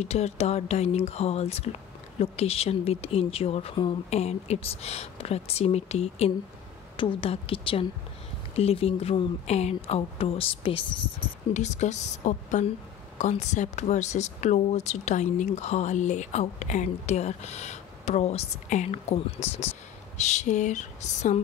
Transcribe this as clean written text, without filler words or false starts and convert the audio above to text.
Consider the dining hall's location within your home and its proximity to the kitchen, living room, and outdoor spaces. Discuss open concept versus closed dining hall layout and their pros and cons. Share some